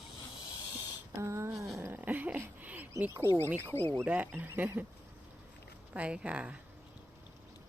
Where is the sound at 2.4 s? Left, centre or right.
Right.